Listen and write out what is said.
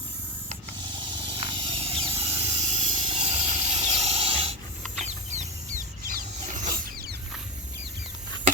(no speech)